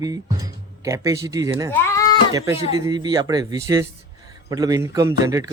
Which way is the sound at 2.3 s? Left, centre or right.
Centre.